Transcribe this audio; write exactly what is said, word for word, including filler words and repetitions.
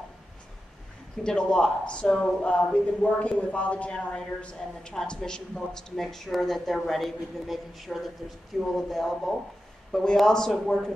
We did a lot. So uh, we've been working with all the generators and the transmission folks to make sure that they're ready. We've been making sure that there's fuel available. But we also have worked with